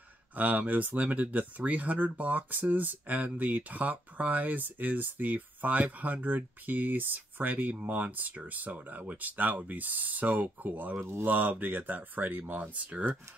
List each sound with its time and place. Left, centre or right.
0.4 s speech: right